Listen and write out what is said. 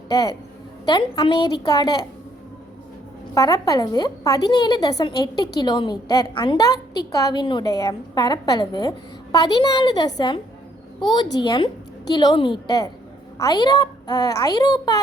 தென் அமெரிக்காட பரப்பளவு 17.8 கிலோமீட்டர். அண்டார்டிகாவினுடைய பரப்பளவு 14.0 கிலோமீட்டர். ஐரோப்பா.